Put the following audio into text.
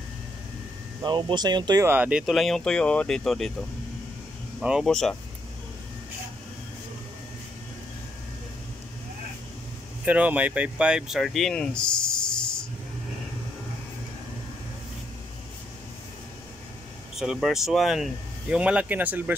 Naubos na yung tuyo ah. Dito lang yung tuyo oh. Dito, dito. Naubos ah. Pero may 55 sardines. Silver Swan. Yung malaki na silver.